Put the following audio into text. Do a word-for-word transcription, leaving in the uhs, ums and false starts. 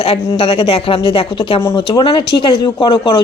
এক দাদাকে দেখালাম যে দেখো তো কেমন হচ্ছে। বলে না না ঠিক আছে, তুমি করো করো।